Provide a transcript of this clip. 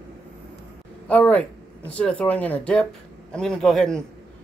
Alright, instead of throwing in a dip, I'm going to go ahead and